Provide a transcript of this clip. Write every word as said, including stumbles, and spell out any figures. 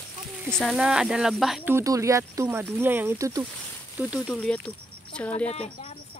Di sana ada lebah tuh, tuh lihat tuh madunya yang itu tuh. Tuh tuh tuh lihat tuh. Bisa lihat nih.